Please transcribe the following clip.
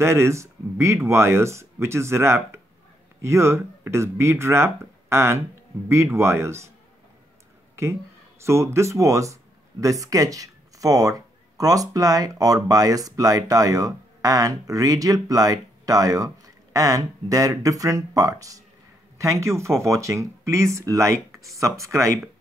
There is bead wires which is wrapped. Here it is bead wrap and bead wires. Okay, so this was the sketch for crossply or bias ply tire and radial ply tire and their different parts. Thank you for watching. Please like, subscribe.